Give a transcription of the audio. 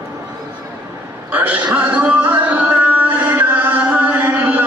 أشهد أن لا إله إلا.